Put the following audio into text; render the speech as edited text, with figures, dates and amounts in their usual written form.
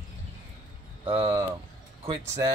Quetzal.